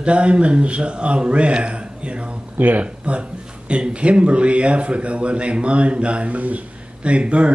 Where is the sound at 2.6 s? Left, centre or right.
Right.